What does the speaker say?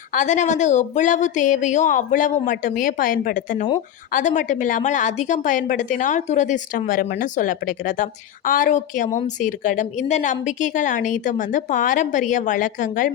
அதனை வந்து எவ்வளவு தேவையோ அவ்வளவு மட்டுமே பயன்படுத்தணும். அது மட்டும் இல்லாமல் அதிகம் பயன்படுத்தினால் துரதிர்ஷ்டம் வரும்னு சொல்லப்படுகிறது. ஆரோக்கியமும் சீர்கெடும். இந்த நம்பிக்கைகள் அனைத்தும் வந்து பாரம்பரிய வழக்கங்கள்.